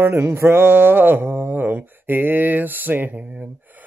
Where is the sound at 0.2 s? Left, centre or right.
Right.